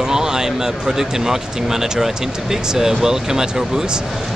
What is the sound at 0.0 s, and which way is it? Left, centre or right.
Speech, centre.